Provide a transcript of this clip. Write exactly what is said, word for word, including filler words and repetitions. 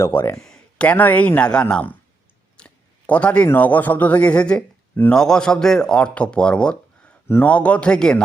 করেন। কেন এই নাগা নাম? কথাটি নগ শব্দ থেকে এসেছে। নগ শব্দের অর্থ পর্বত। নগ থেকে।